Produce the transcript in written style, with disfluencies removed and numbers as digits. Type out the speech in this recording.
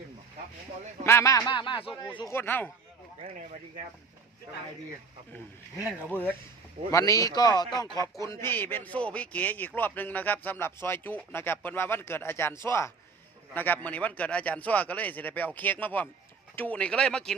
ครับผมเอาเลย มา มา มา มา สู่คู่สู่คนเฮา สวัสดีครับ สบายดีครับผม เงินกับเบิด วันนี้ก็ต้องขอบคุณพี่เบนโซ่พี่เก๋อีกรอบหนึ่งนะครับ สำหรับซอยจุนะครับ เปิ้นว่าวันเกิดอาจารย์ซ้อนะครับ มื้อนี้วันเกิดอาจารย์ซ้อก็เลยสิได้ไปเอาเค้กมาพร้อม จุนี่ก็เลยมากิน